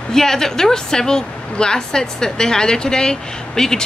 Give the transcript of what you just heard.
Yeah, there were several glass sets that they had there today, but you could